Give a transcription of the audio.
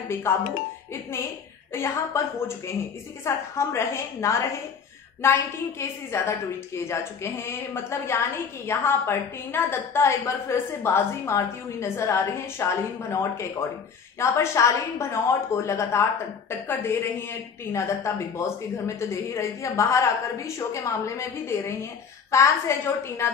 बेकाबू इतने यहाँ पर हो चुके हैं। इसी के साथ हम रहे ना रहे 19K से ज्यादा ट्वीट किए जा चुके हैं। मतलब यानी कि यहाँ पर टीना दत्ता एक बार फिर से बाजी मारती हुई नजर आ रही हैं शालीन भनौट के अकॉर्डिंग। यहाँ पर शालीन भनौट को लगातार टक्कर दे रही हैं टीना दत्ता। बिग बॉस के घर में तो दे ही रही थी, अब बाहर आकर भी शो के मामले में भी दे रही हैं। फैंस हैं जो टीना